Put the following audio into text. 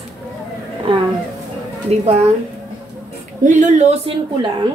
Di ba? Nilulusin ko lang.